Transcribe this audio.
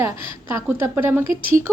কাকু তারপরে আমাকে ঠিকও।